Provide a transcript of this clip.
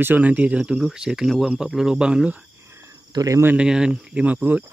So nanti kita tunggu, saya kena buat 40 lubang dulu untuk lemon dengan 5 perut.